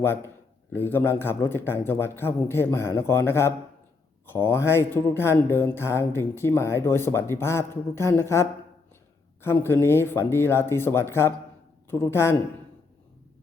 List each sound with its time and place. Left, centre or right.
0.0 s speech: centre